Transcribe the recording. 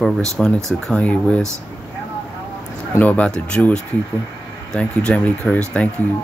For responding to Kanye West, you know, about the Jewish people. Thank you, Jamie Lee Curtis. Thank you,